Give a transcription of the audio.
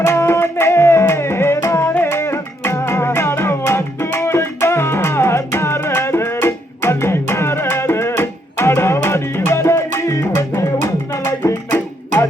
நானே நானே நன்னா. வந்துரைத்தார் நாரதர் வள்ளி நாரதர் அடவடி வலகி பெண்ணே உன்னழகினை.